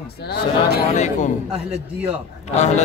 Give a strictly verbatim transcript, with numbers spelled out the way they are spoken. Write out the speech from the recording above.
السلام عليكم. أهل الديار. أهل.